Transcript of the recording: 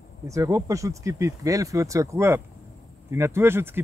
Das Europaschutzgebiet Quellflur zur Grub, die Naturschutzgebiete.